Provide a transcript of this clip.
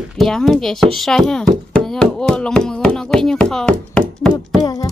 Bia hơn cái sai sai ha. Ô lòng mưa nó có nhiều khó nhiều bia.